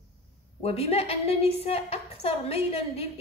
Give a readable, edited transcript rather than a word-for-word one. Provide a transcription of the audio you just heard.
وبما أن النساء أكثر ميلا.